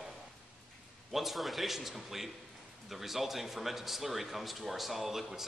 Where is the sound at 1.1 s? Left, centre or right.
Centre.